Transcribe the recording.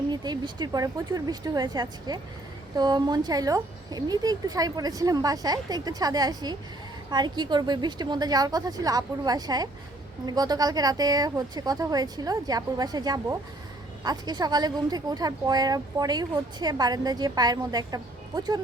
এমনিতেই বৃষ্টির পরে প্রচুর বৃষ্টি হয়েছে আজকে, তো মন চাইলো এমনিতেই একটু শাড়ি পরেছিলাম বাসায়, তো একটু ছাদে আসি। আর কি করবো, এই বৃষ্টির মধ্যে যাওয়ার কথা ছিল আপুর বাসায়। গতকালকে রাতে হচ্ছে কথা হয়েছিল যে আপুর বাসায় যাব। আজকে সকালে ঘুম থেকে ওঠার পরেই হচ্ছে বারান্দায় যেয়ে পায়ের মধ্যে একটা প্রচণ্ড।